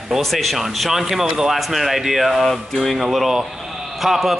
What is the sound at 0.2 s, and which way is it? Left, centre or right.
A man's voice, centre.